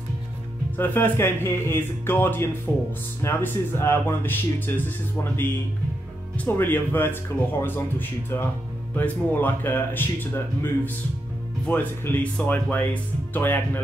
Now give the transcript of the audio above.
So the first game here is Guardian Force. Now this is one of the shooters. This is one of the, it's not really a vertical or horizontal shooter, but it's more like a shooter that moves vertically, sideways, diagonally.